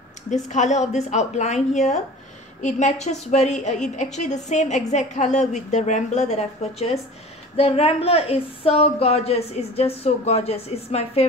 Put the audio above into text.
This color of this outline here, it matches very, it actually the same exact color with the Rambler that I've purchased. The Rambler is so gorgeous. It's just so gorgeous. It's my favorite.